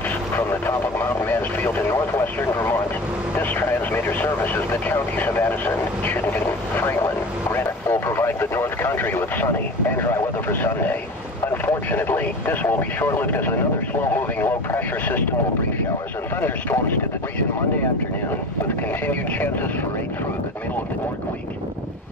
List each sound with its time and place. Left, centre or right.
0.4 s speech: left
7.5 s vehicle: left
11.4 s speech: left
16.3 s speech: left
18.9 s speech: left